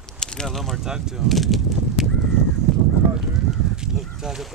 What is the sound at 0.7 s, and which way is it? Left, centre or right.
Speech, centre.